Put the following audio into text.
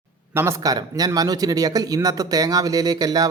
നമസ്കാരം, ഞാൻ മനോജ് നെടിയാക്കൽ. ഇന്നത്തെ തേങ്ങാവിലയിലേക്ക്.